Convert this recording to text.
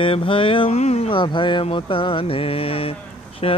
భయం అభయము తానే.